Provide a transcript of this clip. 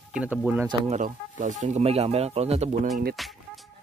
Ginatabunan sang, ano, clouds, gamay-gamay lang clouds, natabunan ang init.